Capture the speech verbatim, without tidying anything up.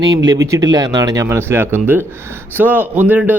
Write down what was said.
ലഭിച്ചിട്ടില്ല എന്നാണ് ഞാൻ മനസ്സിലാക്കുന്നത്. സോ ഒന്ന് രണ്ട്.